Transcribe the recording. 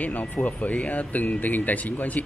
Nó phù hợp với từng tình hình tài chính của anh chị.